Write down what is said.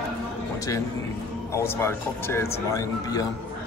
Und hier hinten Auswahl Cocktails, Wein, Bier.